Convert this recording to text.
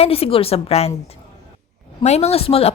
Depende siguro sa brand. May mga small.